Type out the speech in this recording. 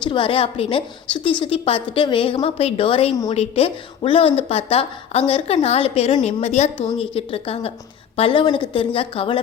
அப்படின்னு சுற்றி சுற்றி பார்த்துட்டு வேகமாக போய் டோரை மூடிட்டு உள்ளே வந்து பார்த்தா அங்கே இருக்க 4 பேரும் நிம்மதியாக தூங்கிக்கிட்டு இருக்காங்க. பல்லவனுக்கு தெரிஞ்சால் கவலை.